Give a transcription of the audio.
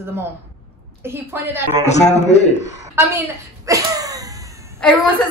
The mole. He pointed at. It's not a mole. I mean, everyone says.